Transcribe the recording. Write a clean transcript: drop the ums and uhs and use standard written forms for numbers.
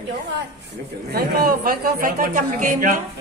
Phải có châm kim chứ.